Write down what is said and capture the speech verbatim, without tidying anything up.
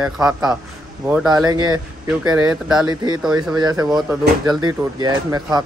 खाका वो डालेंगे, क्योंकि रेत डाली थी तो इस वजह से वो तंदूर जल्दी टूट गया है। इसमें खाका।